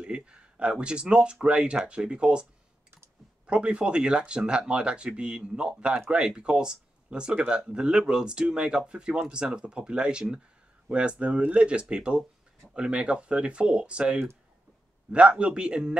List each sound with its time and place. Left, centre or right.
0.0 s speech: centre
3.4 s speech: centre